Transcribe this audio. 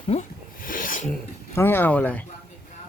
หึน้องจะเอาอะไร